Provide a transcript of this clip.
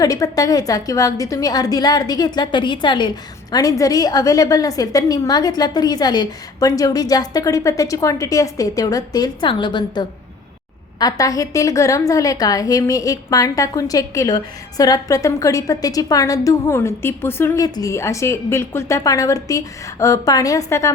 कढीपत्ता घ्यायचा किंवा अगदी तुम्ही अर्धीला अर्धी घेतला तरीही चालेल आणि जरी अवेलेबल नसेल तर निम्मा घेतला तरीही चालेल, पण जेवढी जास्त कढीपत्त्याची क्वांटिटी असते तेवढं तेल चांगलं बनतं. आता हे तेल गरम झालं आहे का हे मी एक पान टाकून चेक केलं. सर्वात प्रथम कढीपत्त्याची पानं धुवून ती पुसून घेतली. असे बिलकुल त्या पानावरती पाणी असता का.